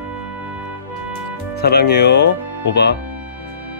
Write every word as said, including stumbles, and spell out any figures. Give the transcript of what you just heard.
사랑해요, 오바.